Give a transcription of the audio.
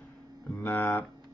Ne.